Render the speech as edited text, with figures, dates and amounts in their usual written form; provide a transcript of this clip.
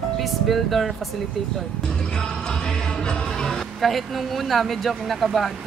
Peace Builder Facilitator. Kahit nung una medyo kinakabahan.